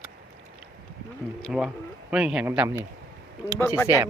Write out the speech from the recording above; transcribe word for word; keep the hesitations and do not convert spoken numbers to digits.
อืมว่ามันแห้งๆดำๆนี่ เบิ่ง สิแซ่บ